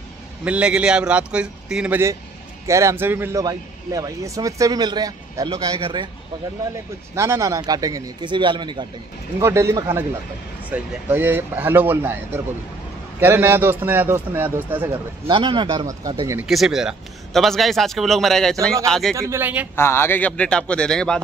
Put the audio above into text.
मिलने के लिए। अब रात को 3 बजे कह रहे हैं हमसे भी मिल लो भाई। ले भाई ये सुमित से भी मिल रहे हैं। हेलो क्या कर रहे हैं? पकड़ना ले कुछ। ना ना ना ना, काटेंगे नहीं, किसी भी हाल में नहीं काटेंगे। इनको डेली में खाना खिलाता हूँ। सही है। तो ये हेलो बोलना है तेरे को भी। कह रहे नया दोस्त नया दोस्त नया दोस्त ऐसे कर रहे हैं। ना ना ना, डर मत, काटेंगे नहीं किसी भी तरह। तो बस गाइस आज के व्लॉग में रहेगा इतना ही। आगे की मिलेंगे। हाँ, आगे की अपडेट आपको दे देंगे बाद।